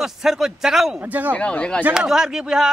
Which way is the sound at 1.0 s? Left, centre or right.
Right.